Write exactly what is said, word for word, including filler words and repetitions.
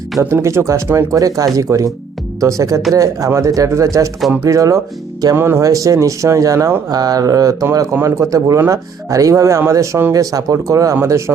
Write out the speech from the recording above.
নতুন কিছু কাস্টমাইজ করে কাজই করি। তো সেক্ষেত্রে আমাদের ট্যাটুটা জাস্ট কমপ্লিট হলো। কেমন হয়েছে নিশ্চয়ই জানাও, আর তোমরা কমেন্ট করতে ভুলো না। আর এইভাবে আমাদের সঙ্গে সাপোর্ট করো, আমাদের সঙ্গে।